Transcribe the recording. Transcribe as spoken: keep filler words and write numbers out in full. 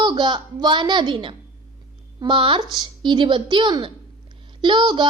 ലോക വനദിനം മാർച്ച് ഇരുപത്തിയൊന്ന്. ലോക.